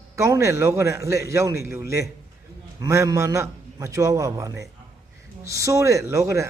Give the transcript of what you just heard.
ကောင်းတဲ့လောကဓံအလှည့်ရောက်နေလို့လဲမာန်မာနမကြွားဝပါနဲ့။ဆိုးတဲ့လောကဓံ။